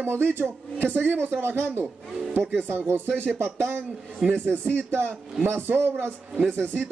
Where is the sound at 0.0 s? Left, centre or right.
Right.